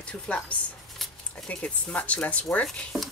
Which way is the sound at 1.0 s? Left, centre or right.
Centre.